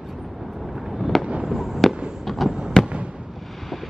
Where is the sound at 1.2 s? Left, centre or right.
Right.